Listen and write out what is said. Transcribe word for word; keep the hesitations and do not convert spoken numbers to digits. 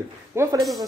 Como eu falei pra vocês,